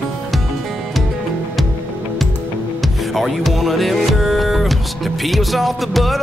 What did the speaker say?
Are you one of them girls that peels off the butter?